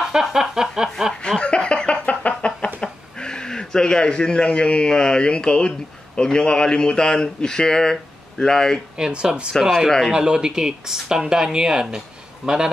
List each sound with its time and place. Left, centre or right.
0.1 s a sound: centre
1.4 s chicken: left
8.9 s speech: centre
9.5 s a man's voice: centre
10.1 s speech: centre